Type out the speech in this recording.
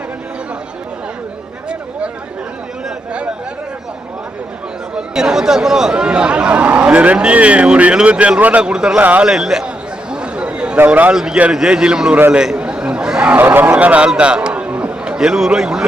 இது ரெண்டையும் ஒரு 77 ரூபா கொடுத்துடலாம். ஆளே இல்லை. இந்த ஒரு ஆள் நிற்காரு, ஜெயசீலம்னு ஒரு ஆள். அவர் நம்மளுக்கான ஆள் தான். 70 ரூபாய்க்கு உள்ள.